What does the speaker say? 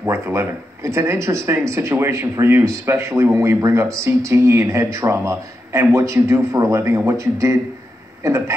Worth the living. It's an interesting situation for you, especially when we bring up CTE and head trauma and what you do for a living and what you did in the past.